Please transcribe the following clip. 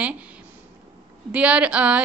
They are.